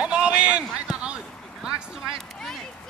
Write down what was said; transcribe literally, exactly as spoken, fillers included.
Komm, Marvin! Weiter raus. Max, zu weit.